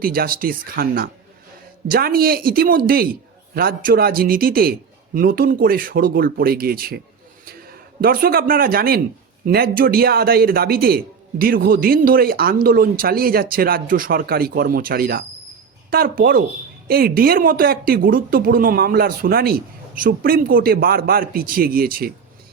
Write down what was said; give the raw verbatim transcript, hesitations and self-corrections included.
Justice Khanna, যা নিয়ে ইতিমধ্যেই রাজ্য রাজনীতিতে নতুন করে শোরগোল পড়ে গিয়েছে। দর্শক, আপনারা জানেন, ন্যায্য ডিএ আদায়ের দাবিতে দীর্ঘদিন ধরেই আন্দোলন চালিয়ে যাচ্ছে রাজ্য সরকারি কর্মচারীরা। তারপরও এই ডিএর মতো একটি গুরুত্বপূর্ণ মামলার শুনানি সুপ্রিম কোর্টে বারবার পিছিয়ে গিয়েছে।